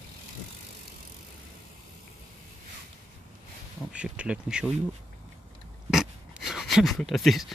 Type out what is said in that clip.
Oh shit, let me show you. Look at this.